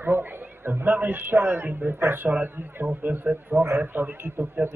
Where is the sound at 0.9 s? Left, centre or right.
Right.